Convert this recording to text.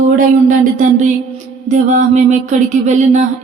తోడై ఉండండి తండ్రి. దేవా, మేము ఎక్కడికి వెళ్ళినా.